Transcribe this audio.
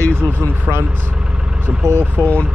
Hazels in front, some hawthorn.